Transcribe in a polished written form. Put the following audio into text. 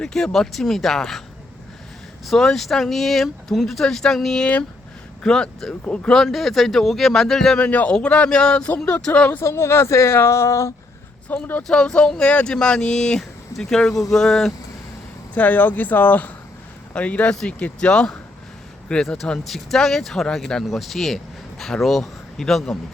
이렇게 멋집니다. 수원시장님, 동두천 시장님, 그런 데에서 이제 오게 만들려면요, 억울하면 송도처럼 성공하세요. 송도처럼 성공해야지만이 이제 결국은 자 여기서 일할 수 있겠죠. 그래서 전 직장의 철학이라는 것이 바로 이런 겁니다.